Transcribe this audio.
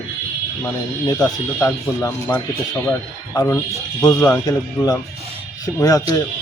মানে নেতা ছিল তাকে বললাম, মার্কেটে সবাই আরও বজলু আঙ্কেল বললাম, মনে হচ্ছে।